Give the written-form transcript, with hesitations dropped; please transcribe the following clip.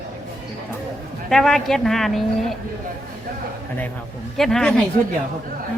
ถูกต้อง แต่ว่า75นี้ อะไรครับผม 75 ให้ชุดเดียวครับผม